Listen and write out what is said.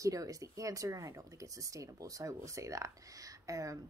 keto is the answer, and I don't think it's sustainable, so I will say that.